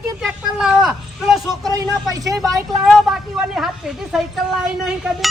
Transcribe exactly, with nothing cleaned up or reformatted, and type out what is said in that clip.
Tractor લાવા. પેલો છોકરો એના પૈસે બાઈક લાવ્યો, બાકી વાલી હાથ પેઢી સાયકલ લાવી નહીં કદી.